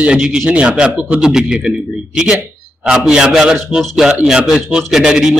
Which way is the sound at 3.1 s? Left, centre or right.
Centre.